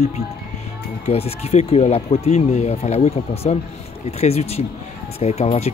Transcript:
Lipides. Donc c'est ce qui fait que la protéine, enfin la whey qu'on consomme, est très utile. Parce qu'avec un.